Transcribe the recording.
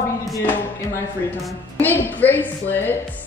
To do in my free time. I made bracelets.